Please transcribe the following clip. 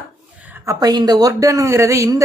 அப்போ இந்த ஒர்க் டன்ங்கிறது இந்த